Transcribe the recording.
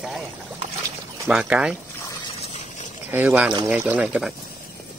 Ba cái. Cái thứ ba nằm ngay chỗ này các bạn.